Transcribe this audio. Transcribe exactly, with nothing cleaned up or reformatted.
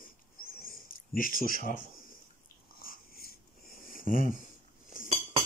Nicht so scharf. Hm.